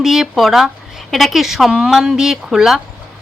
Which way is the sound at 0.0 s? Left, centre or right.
Centre.